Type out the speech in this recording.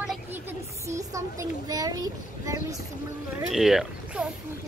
Like you can see something very, very similar. Yeah. So.